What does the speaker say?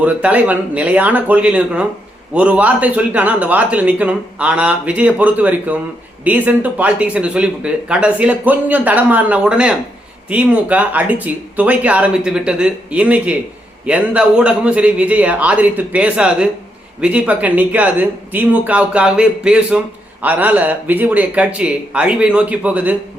ஒரு தலைவன் நிலையான கொள்கையில் இருக்கணும். ஒரு வார்த்தை சொல்லிட்டானா அந்த வார்த்தையில நிக்கணும். ஆனா விஜயை பொறுத்த வரைக்கும் டீசென்ட் பாலிடிக்ஸ் என்று சொல்லிவிட்டு கடைசியில கொஞ்சம் தடமாறின உடனே திமுக அடிச்சு துவைக்க ஆரம்பித்து விட்டது. இன்னைக்கு எந்த ஊடகமும் சரி விஜயை ஆதரித்து பேசாது, விஜய் பக்கம் நிக்காது, திமுகவுக்காகவே பேசும். அதனால விஜயுடைய கட்சி அழிவை நோக்கி போகுது.